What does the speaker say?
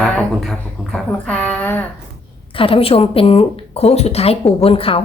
บขอบคุณครับขอบคุณครับ ขอบคุณค่ะ ค่ะท่านผู้ชมเป็นโค้งสุดท้ายปู่บนเขา